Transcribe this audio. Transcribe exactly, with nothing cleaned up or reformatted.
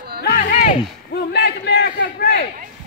Not hate will make America great.